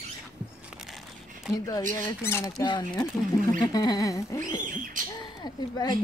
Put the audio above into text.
Y todavía a ver si no le quedado ni uno. Y para que